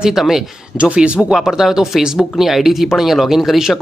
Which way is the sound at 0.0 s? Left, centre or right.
Centre.